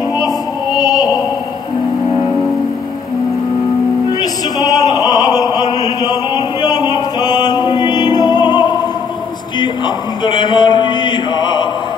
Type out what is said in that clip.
Vor. Es war aber Maria Magdalena und die andere Maria,